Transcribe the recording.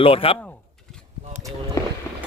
โหลดครับ รอบเอวเลย